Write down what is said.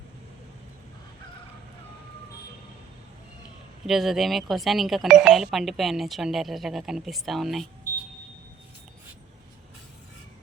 ఈరోజు ఉదయమే కోసాను. ఇంకా కొన్ని కాయలు పండిపోయి ఉన్నాయి చూడండి, ఎర్రగా కనిపిస్తూ ఉన్నాయి.